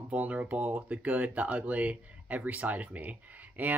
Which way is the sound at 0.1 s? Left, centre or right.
Right.